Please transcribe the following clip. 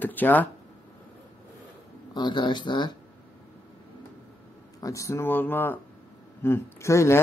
Yaptıkça arkadaşlar açısını bozma. Şöyle.